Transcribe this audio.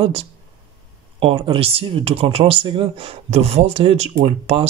Or received the control signal, the voltage will pass.